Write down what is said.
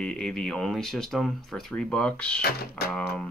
AV only system for $3.